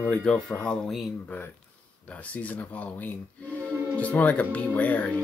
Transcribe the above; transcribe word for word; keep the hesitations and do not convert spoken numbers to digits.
Really go for Halloween, but the season of Halloween, just more like a beware, you